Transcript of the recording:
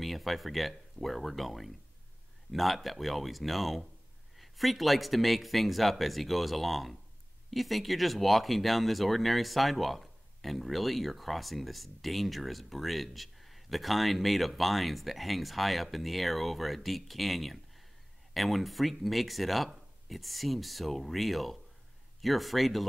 Me if I forget where we're going. Not that we always know. Freek likes to make things up as he goes along. You think you're just walking down this ordinary sidewalk, and really you're crossing this dangerous bridge, the kind made of vines that hangs high up in the air over a deep canyon. And when Freek makes it up, it seems so real. You're afraid to look.